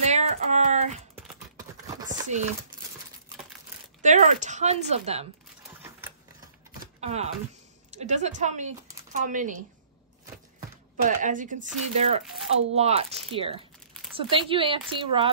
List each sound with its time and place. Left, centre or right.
0.0 s a sound: centre
1.1 s typing: centre
2.0 s chopping: right
4.0 s speech: centre
7.0 s speech: centre
11.0 s speech: right